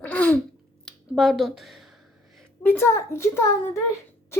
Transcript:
Pardon. Bir tane, iki tane de.